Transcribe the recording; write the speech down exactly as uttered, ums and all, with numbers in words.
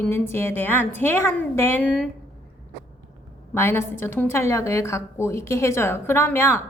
있는지에 대한 제한된 마이너스죠. 통찰력을 갖고 있게 해줘요. 그러면.